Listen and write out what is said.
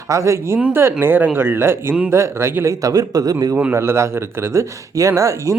ஆக இந்த நேரங்களில் இந்த ரயிலை தவிர்ப்பது மிகவும் நல்லதாக இருக்கிறது. ஏன்னா